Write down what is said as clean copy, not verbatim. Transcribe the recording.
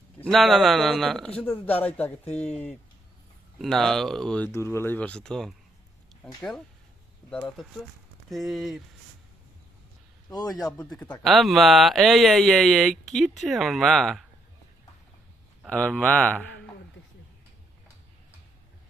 না না না না না। কি সুন্দর দাঁড়াই থাকে ঠিক। না, ওই দুর্বলই পারছে তো। আঙ্কেল দাঁড়াতো একটু ঠিক। ওই আব্বুর দিকে তাকা। আম্মা, এই এই এই এই কি রে, আমার মা, আমার মা।